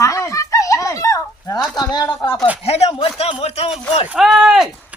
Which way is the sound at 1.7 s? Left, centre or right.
Left.